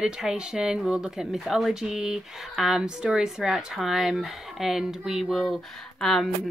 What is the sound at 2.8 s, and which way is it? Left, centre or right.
Speech, centre.